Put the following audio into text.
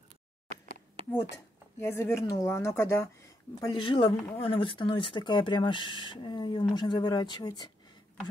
Вот, я завернула. Она когда полежала, она вот становится такая прямо аж, ее можно заворачивать.